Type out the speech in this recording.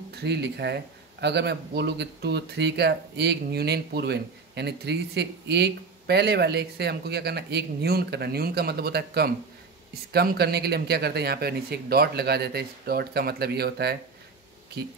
3 लिखा है। अगर मैं बोलूँ कि 2 3 का एक न्यूनेन पूर्वेन, यानी 3 से एक पहले वाले से हमको क्या करना, एक न्यून करना। न्यून का मतलब होता है कम। इस कम करने के लिए हम क्या करते हैं, यहाँ पे नीचे एक डॉट लगा देते हैं। इस डॉट का मतलब ये होता है कि